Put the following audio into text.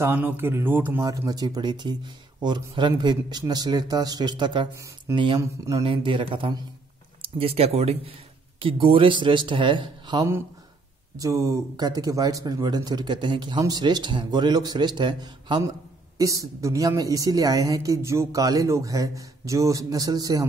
इंसानों की लूट मार मची पड़ी थी और रंग भेद, नस्लीयता, श्रेष्ठता का नियम उन्होंने दे रखा था, जिसके अकॉर्डिंग कि गोरे श्रेष्ठ है। हम जो कहते हैं कि white man burden theory कहते हैं कि हम श्रेष्ठ हैं, गोरे लोग श्रेष्ठ हैं, हम इस दुनिया में इसीलिए आए हैं कि जो काले लोग हैं, जो नस्ल से।